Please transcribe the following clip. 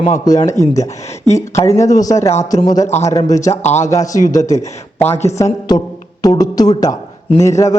മാക്കുകയാണ് India. ഈ കഴിഞ്ഞ ദിവസം രാത്രി മുതൽ ആരംഭിച്ച ആകാശ യുദ്ധത്തിൽ പാകിസ്ഥാൻ തൊടുത്തുവിട്ട നിരവധി